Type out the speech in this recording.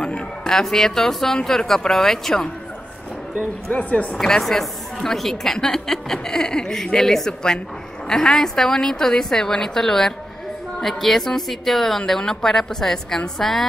Afiyet olsun, turco, provecho. Gracias. Gracias, mexicana. Él y su pan. Ajá, está bonito, dice, bonito lugar. Aquí es un sitio donde uno para pues a descansar.